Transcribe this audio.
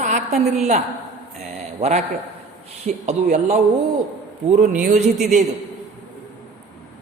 ಆಗ್ತಾನಿರಲಿಲ್ಲ. ವರ ಅದು ಎಲ್ಲವೂ ಪೂರ್ವ ನಿಯೋಜಿತಿದೆ ಇದು.